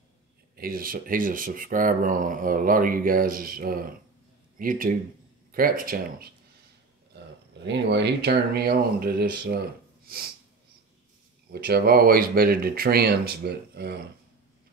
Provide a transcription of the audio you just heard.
He's a subscriber on a lot of you guys' YouTube craps channels. But anyway, he turned me on to this, which I've always betted the trends, but.